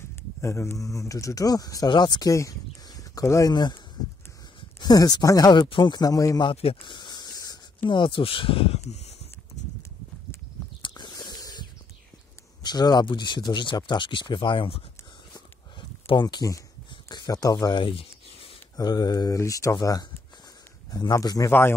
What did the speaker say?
Strażackiej. Kolejny wspaniały punkt na mojej mapie. No cóż, przyroda budzi się do życia, ptaszki śpiewają, pąki kwiatowe i liściowe nabrzmiewają.